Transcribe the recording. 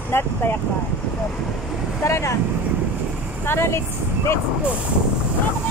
Not by a car. So, tara na. Tara, let's go.